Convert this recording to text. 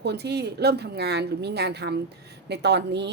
คนที่เริ่มทำงานหรือมีงานทำในตอนนี้